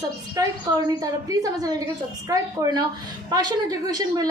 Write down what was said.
Subscribe করনি তারা please আমার চ্যানেলটাকে সাবস্ক্রাইব করে নাও, পাশে নোটিফিকেশন বেল।